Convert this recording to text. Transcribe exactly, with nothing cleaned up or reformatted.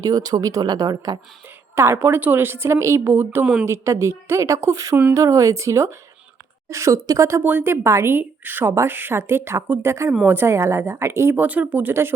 Video ছবি তোলা দরকার। তারপরে চলে এসেছিলাম এই বৌদ্ধ মন্দিরটা দেখতে, এটা খুব সুন্দর হয়েছিল। সত্যি কথা বলতে বাড়ির সবার সাথে ঠাকুর দেখার মজাই আলাদা। আর এই বছর পুজোটা।